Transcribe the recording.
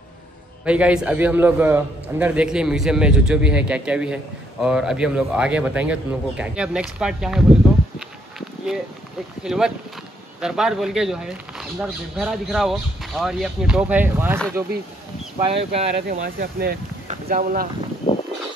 भाई गाइस अभी हम लोग अंदर देख लिए म्यूज़ियम में जो जो भी है, क्या क्या भी है, और अभी हम लोग आगे बताएंगे तुम लोगों को क्या क्या। अब नेक्स्ट पार्ट क्या है बोले तो ये एक खिलवत दरबार बोल के जो है अंदर घरा दिख रहा हो, और ये अपनी टोप है। वहाँ से जो भी सिपाही आ रहे थे वहाँ से अपने निज़ामुल्लाह।